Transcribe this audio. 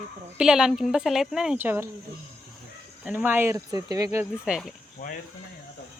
पिल्याला आणखीन बसायला येत नाही ह्याच्यावर. आणि वायरचं ते वेगळंच दिसायला. वायर नाही आता.